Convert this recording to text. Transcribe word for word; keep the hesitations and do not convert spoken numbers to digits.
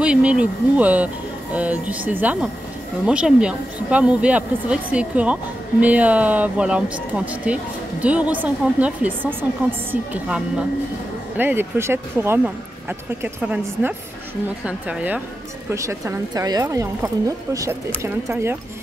Faut aimer le goût euh, euh, du sésame. Euh, moi j'aime bien, c'est pas mauvais. Après c'est vrai que c'est écœurant, mais euh, voilà, en petite quantité. deux euros cinquante-neuf les cent cinquante-six grammes. Là il y a des pochettes pour hommes à trois quatre-vingt-dix-neuf. Je vous montre l'intérieur. Petite pochette à l'intérieur. Il y a encore une autre pochette et puis à l'intérieur.